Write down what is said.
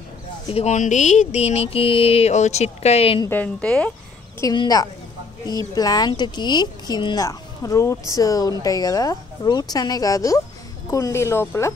ఇదిగోండి, దీనికి ఓ చిట్కా ఏంటంటే, కింద ఈ ప్లాంట్కి కింద రూట్స్ ఉంటాయి కదా, రూట్స్ అనే కాదు, కుండీ లోపల.